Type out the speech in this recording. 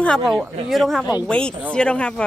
You don't have a weight. You don't have a.